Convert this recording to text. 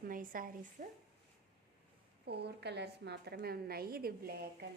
ఈ శారీస్ 4 కలర్స్ మాత్రమే ఉన్నాయి. ఇది బ్లాక్.